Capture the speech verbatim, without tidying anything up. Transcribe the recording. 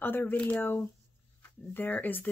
Other video, there is this.